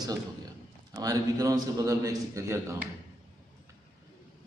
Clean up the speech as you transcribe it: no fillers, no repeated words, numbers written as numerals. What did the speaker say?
हो गया। हमारे विक्रम के बगल में एक सिकरिया गांव है।